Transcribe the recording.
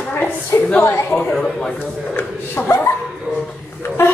Isn't that like all girls, white girls? Shut up.